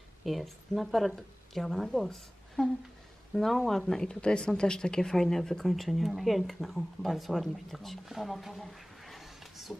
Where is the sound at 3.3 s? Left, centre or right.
Centre.